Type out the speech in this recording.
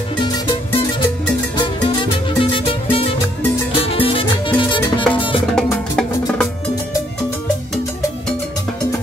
(no speech)